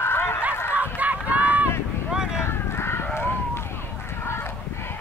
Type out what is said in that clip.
Let's go, Dada!